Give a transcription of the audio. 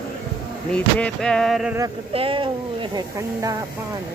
नीचे पैर रखते हुए ठंडा पानी।